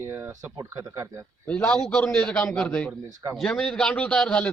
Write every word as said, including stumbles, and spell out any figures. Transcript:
Support खत करतात. म्हणजे लागू करून द्यायचं काम करतंय. लागू करून द्यायचं काम. जमिनीत गांडूळ तयार झाले.